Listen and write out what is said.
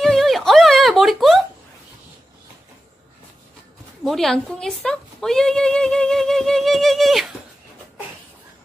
어여, 머리 꿍? 머리 안 꿍했어? 어여여여여여여여여여여.